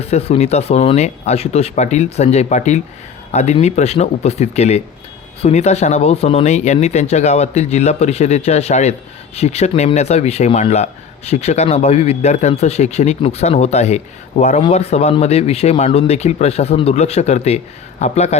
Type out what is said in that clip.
सुनीता सोनवणे, आशुतोष पाटील, संजय पाटील आदींनी प्रश्न उपस्थित केले. सुनीता शानाभाऊ सोनवणे यांनी त्यांच्या गावातील जिल्हा परिषदेच्या शाळेत शिक्षक नेमण्याचा विषय मांडला. शिक्षकांअभावी विद्यार्थ्यांचं शैक्षणिक नुकसान होत आहे. वारंवार सभांमध्ये विषय मांडून देखील प्रशासन दुर्लक्ष करते. आपला.